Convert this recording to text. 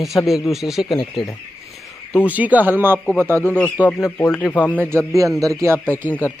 सब एक दूसरे से कनेक्टेड है। तो उसी का हल मैं आपको बता दूं दोस्तों, अपने पोल्ट्री फार्म में जब भी अंदर की आप पैकिंग करते